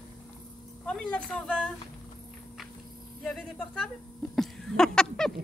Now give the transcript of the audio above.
En 1920, il y avait des portables?